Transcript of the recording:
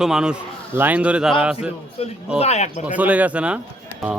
মানুষ লাইন ধরে দাঁড়া আছে। ও, চলে গেছে না?